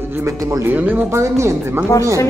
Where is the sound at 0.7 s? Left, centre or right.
Right.